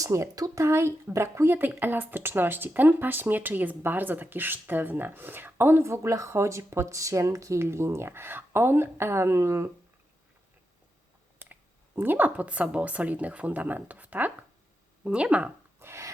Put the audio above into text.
Tutaj brakuje tej elastyczności. Ten paź mieczy jest bardzo taki sztywny. On w ogóle chodzi po cienkiej linie. On nie ma pod sobą solidnych fundamentów, tak? Nie ma.